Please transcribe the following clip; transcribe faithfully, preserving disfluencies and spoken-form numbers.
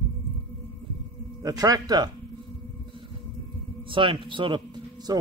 The tractor, same sort of, it's all.